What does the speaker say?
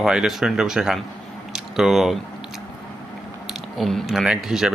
হয়, রেস্টুরেন্টে বসে খান। তো মানে এক হিসাবে।